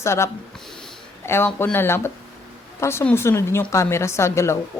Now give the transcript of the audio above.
Sarap. Ewan ko na lang. Ba't parang sumusunod din yung camera sa galaw ko?